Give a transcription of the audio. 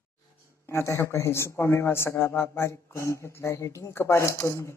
आता हे का हे सुकामेवा सगळा बारीक करून घेतला, हे डिंक बारीक करून घेतला.